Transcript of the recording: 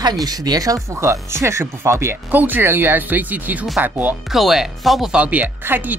蔡女士连声附和，确实不方便。公职人员随即提出反驳：各位方不方便？看地。